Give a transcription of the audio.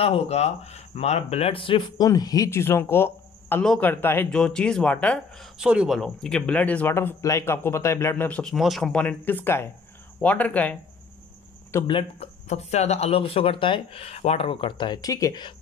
होगा, हमारा ब्लड सिर्फ उन ही चीज़ों को अलो करता है जो चीज़ वाटर सोल्यूबल हो, क्योंकि blood is water like आपको पता है ब्लड में सबसे मोस्ट कंपोनेंट किसका है, वाटर का है। तो ब्लड सबसे ज़्यादा अलो किसको करता है, वाटर को करता है, ठीक है।